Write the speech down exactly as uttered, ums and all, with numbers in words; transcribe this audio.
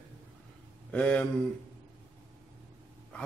Um,